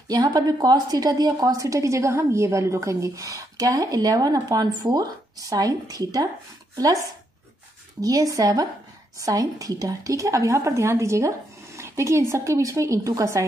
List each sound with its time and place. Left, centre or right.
0.2 s a woman's voice: right